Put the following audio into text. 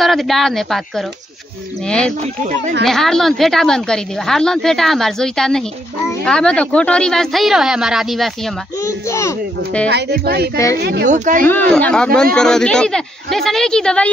કરો તો ડાળ ને પાત કરો ને હારલોન ફેટા બંધ કરી દેવા. હારલોન ફેટા અમારે જોઈતા નહીં. આ બધો ખોટો રિવાજ થઈ રહ્યો છે અમારા આદિવાસીઓમાં. આ બંધ કરવાથી બેસન એક દવાઈ.